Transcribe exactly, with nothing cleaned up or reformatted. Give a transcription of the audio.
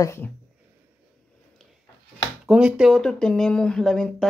Con este otro tenemos la ventaja.